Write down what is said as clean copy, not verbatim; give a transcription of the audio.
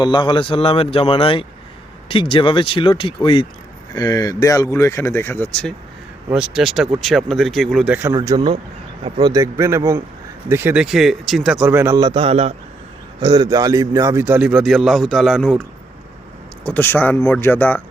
সাল্লাল্লাহু আলাইহি সাল্লামের জামানায় ঠিক যেভাবে ছিল ঠিক ওই দেয়ালগুলো এখানে দেখা যাচ্ছে। আমরা চেষ্টা করছি আপনাদেরকে এগুলো দেখানোর জন্য, আপনারা দেখবেন এবং দেখে দেখে চিন্তা করবেন আল্লাহ তাআলা হযরত আলী ইবনে আবি তালিব রাদিয়াল্লাহু তাআলা আনহুর কত শান মর্যাদা।